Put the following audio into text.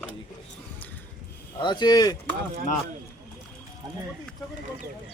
আর আছে? না।